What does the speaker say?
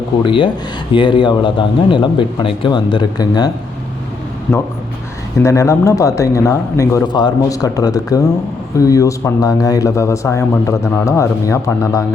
கூடிய ஏரியாவில் தாங்க நிலம் விற்பனைக்கு வந்திருக்குங்க. இந்த நிலம்னு பார்த்தீங்கன்னா நீங்கள் ஒரு ஃபார்ம் ஹவுஸ் கட்டுறதுக்கும் யூஸ் பண்ணலாங்க, இல்லை விவசாயம் பண்ணுறதுனாலும் அருமையாக பண்ணலாங்க.